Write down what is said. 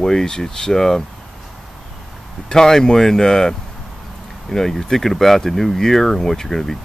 Ways it's the time when you're thinking about the new year and what you're going to be